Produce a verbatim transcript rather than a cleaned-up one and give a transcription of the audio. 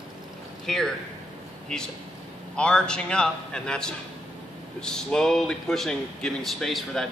Here, he's arching up, and that's slowly pushing, giving space for that.